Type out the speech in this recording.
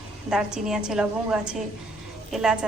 দারচিনি আছে, লবঙ্গ আছে, এলাচ।